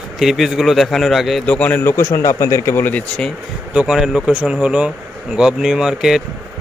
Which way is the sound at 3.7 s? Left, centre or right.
Centre.